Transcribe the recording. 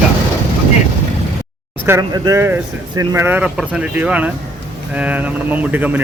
Okay, നമസ്കാരം. ഇത് സിനിമയുടെ റെപ്രസെൻറ്റേറ്റീവാണ്, നമ്മുടെ മമ്മൂട്ടി കമ്പനി.